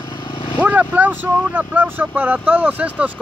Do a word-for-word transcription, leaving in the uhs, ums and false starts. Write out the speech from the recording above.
Un aplauso, un aplauso para todos estos.